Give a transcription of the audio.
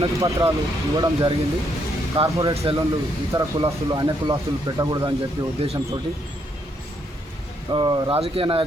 వినతి పత్రాలు ఇవ్వడం జరిగింది. కార్పొరేట్ సెలూన్లు ఇతర కులస్తులు, అన్య కులస్తులు పెట్టకూడదని చెప్పి ఉద్దేశంతో రాజకీయ నాయకులు.